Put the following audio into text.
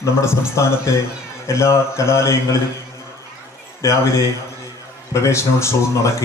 നമ്മുടെ സംസ്ഥാനത്തെ എല്ലാ കലാലയങ്ങളിലും രാവിലെ പ്രവേശനോത്സവം നടക്കുക.